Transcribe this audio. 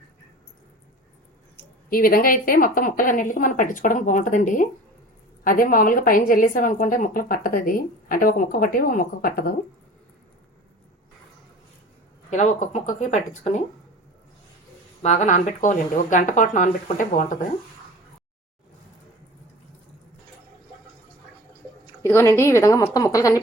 ఈ విధంగా అయితే మొత్తం ముక్కలు అన్నింటికి మనం పట్టించుకోవడం బాగుంటుందండి. అదే మామూలుగా పైన జల్లేసామనుకుంటే ముక్కలు పట్టదు అది. అంటే ఒక ముక్క పట్టి ఒక ముక్క పట్టదు. ఇలా ఒక్కొక్క ముక్కకి పట్టించుకుని బాగా నానబెట్టుకోవాలండి. ఒక గంట పాటు నానబెట్టుకుంటే బాగుంటుంది. ఇదిగోనండి, ఈ విధంగా మొత్తం ముక్కలు అన్నీ.